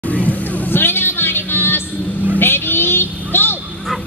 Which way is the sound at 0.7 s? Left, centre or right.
Left.